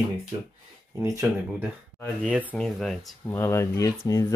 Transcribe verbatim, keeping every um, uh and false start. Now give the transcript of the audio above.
І все. І нічого не буде. Молодець, мій зайчик, молодець, мій зайчик.